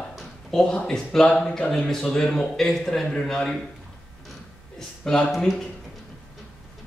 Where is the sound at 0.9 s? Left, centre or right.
Centre.